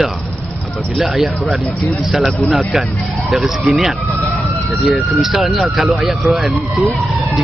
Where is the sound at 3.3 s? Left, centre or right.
Centre.